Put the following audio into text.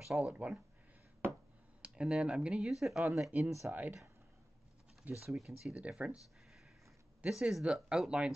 Solid one. And then I'm going to use it on the inside, just so we can see the difference. This is the outline.